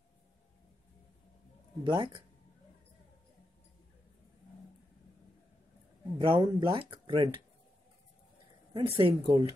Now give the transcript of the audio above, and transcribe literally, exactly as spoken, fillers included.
Black, brown, black, red, and same gold.